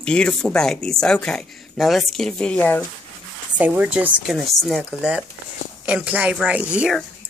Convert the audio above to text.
Beautiful babies. Okay, now let's get a video. Say we're just going to snuggle up and play right here.